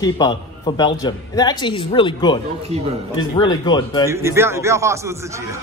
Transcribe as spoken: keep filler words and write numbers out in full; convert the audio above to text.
Keeper for Belgium. And actually, he's really good. Goalkeeper. He's really good, but 你你不要你不要话术自己了。